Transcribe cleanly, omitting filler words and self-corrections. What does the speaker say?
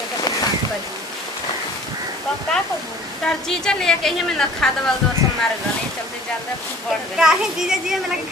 तो का करबू? तार जीजा ले के एही में न खा दवा उदवा सब मारे नहीं चलते ज्यादा बढ़ गई। काहे जीजा जी में?